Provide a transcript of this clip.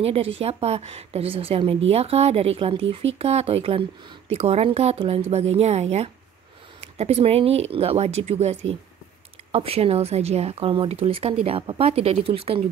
Dari siapa? Dari sosial media kah, dari iklan TV kah, atau iklan di koran kah, atau lain sebagainya ya. Tapi sebenarnya ini nggak wajib juga sih, optional saja. Kalau mau dituliskan tidak apa-apa, tidak dituliskan juga.